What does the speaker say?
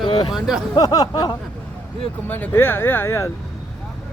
Komanda. Yule komanda. Yeah.